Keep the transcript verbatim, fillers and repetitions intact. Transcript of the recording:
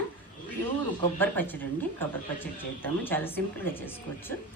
Pure కొబ్బరి పచ్చడి అండి. కొబ్బరి పచ్చడి చేద్దాము. చాలా సింపుల్గా చేసుకోవచ్చు.